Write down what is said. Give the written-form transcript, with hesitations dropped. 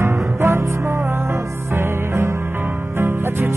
Once more I'll say that you.